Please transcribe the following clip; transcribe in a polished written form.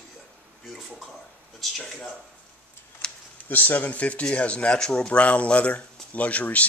Beautiful car. Let's check it out. This 750 has natural brown leather, luxury.